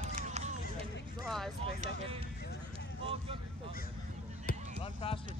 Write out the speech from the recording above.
You can pause for a second. Run faster.